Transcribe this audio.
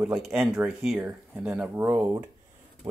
Would like end right here, and then a road.